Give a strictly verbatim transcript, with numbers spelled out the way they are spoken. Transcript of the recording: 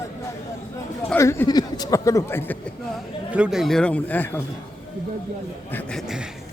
ကျွန်တော်ကလို့တိုက်လေကလို့တိုက်လေတော့မလဲဟုတ်ပြီ။